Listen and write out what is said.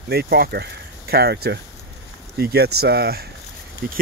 Nate Parker character. He gets, he